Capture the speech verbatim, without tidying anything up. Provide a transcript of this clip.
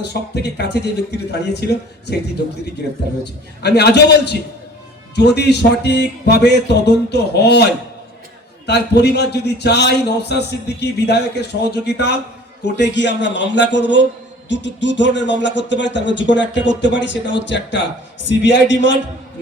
সব থেকে কাছে যে ব্যক্তিটি দাঁড়িয়েছিল সেইটি ব্যক্তিটি গ্রেপ্তার হয়েছে। আমি আজও বলছি, যদি সঠিকভাবে তদন্ত হয়, তার পরিবার যদি চায় নওশাদ সিদ্দিকী বিধায়কের সহযোগিতা, কোর্টে গিয়ে আমরা মামলা করব। দুটো দু ধরনের মামলা করতে পারি, তার মধ্যে যে কোনো একটা করতে পারি, সেটা হচ্ছে একটা সিবিআই ডিমান্ড।